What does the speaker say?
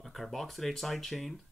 A carboxylate side chain